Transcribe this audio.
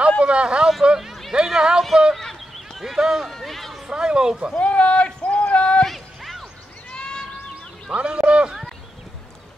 Helpen we, helpen. Nee, helpen. Niet vrijlopen. Vooruit, vooruit. Maar in de rug.